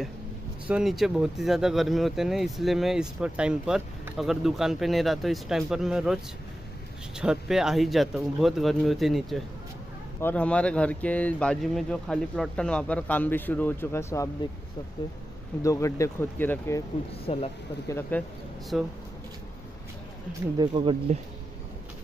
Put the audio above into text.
सो नीचे बहुत ही ज़्यादा गर्मी होते हैं ना, इसलिए मैं इस पर टाइम पर अगर दुकान पे नहीं रहा तो इस टाइम पर मैं रोज़ छत पे आ ही जाता हूँ, बहुत गर्मी होती है नीचे। और हमारे घर के बाजू में जो खाली प्लॉट था ना, वहाँ पर काम भी शुरू हो चुका है। सो आप देख सकते हो दो गड्ढे खोद के रखे, कुछ सलाख करके रखे। सो देखो गड्ढे।